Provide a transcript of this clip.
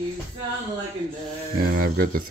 And I've got the